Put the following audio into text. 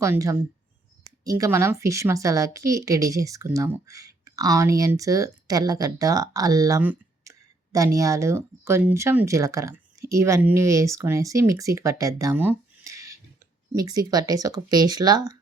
కొంచెం ఇంకా మనం ఫిష్ మసాలాకి రెడీ చేసుకుందాము. ఆనియన్స్, తెల్లగడ్డ, అల్లం, ధనియాలు, కొంచెం జీలకర్ర ఇవన్నీ వేసుకునేసి మిక్సీకి పట్టేద్దాము. మిక్సీకి పట్టేసి ఒక పేస్ట్లా.